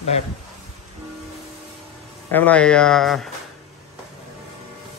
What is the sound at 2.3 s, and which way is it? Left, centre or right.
A man's voice, centre.